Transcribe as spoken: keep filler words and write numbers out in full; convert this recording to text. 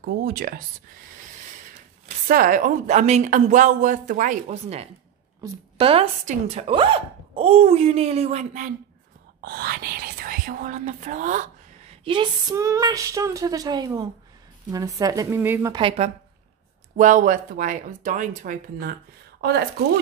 Gorgeous. So, oh, I mean, and well worth the wait, wasn't it? It was bursting to, oh, oh, you nearly went then. Oh, I nearly threw you all on the floor. You just smashed onto the table. I'm gonna set, let me move my paper. Well worth the wait. I was dying to open that. Oh, that's gorgeous.